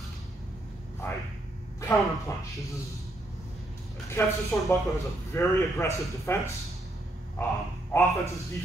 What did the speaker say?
I counterpunch. This is Ketsu Sword Buckler has a very aggressive defense. Offense is defense.